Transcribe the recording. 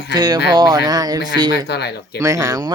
เธอพ่อนะ ไม่ห่างมากเท่าไหร่หรอก 7 ไม่ห่าง